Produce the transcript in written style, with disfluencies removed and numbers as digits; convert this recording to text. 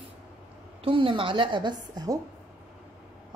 تمن معلقه بس اهو.